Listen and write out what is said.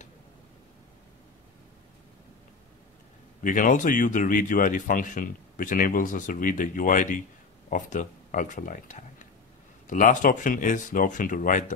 We can also use the read UID function, which enables us to read the UID of the Ultralight tag. The last option is the option to write the